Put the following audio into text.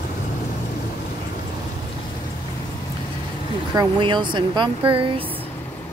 And chrome wheels and bumpers.